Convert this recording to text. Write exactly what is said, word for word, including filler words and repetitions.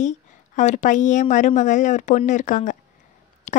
அவர் பையன், மருமகள், அவர் பொண்ணு இருக்காங்க.